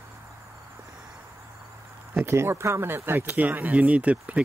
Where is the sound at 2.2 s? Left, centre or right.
Right.